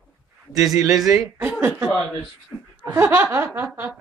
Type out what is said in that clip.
Dizzy Lizzy. Try this.